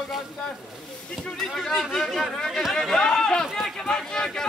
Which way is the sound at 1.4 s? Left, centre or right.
Centre.